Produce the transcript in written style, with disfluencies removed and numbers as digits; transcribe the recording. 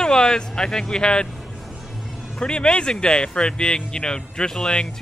Otherwise, I think we had a pretty amazing day for it being, you know, drizzling.